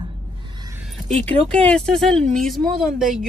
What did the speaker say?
Y creo que este es el mismo donde yo